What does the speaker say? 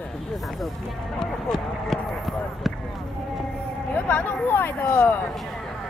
你会把它弄坏的。